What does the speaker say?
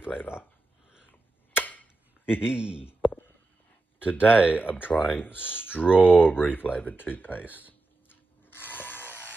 Flavor. Today I'm trying strawberry flavored toothpaste.